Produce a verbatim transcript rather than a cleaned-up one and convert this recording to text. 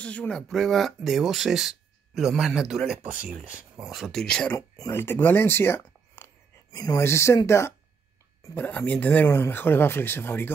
Es una prueba de voces lo más naturales posibles. Vamos a utilizar un Altec Valencia mil novecientos sesenta, a mi entender uno de los mejores baffles que se fabricó.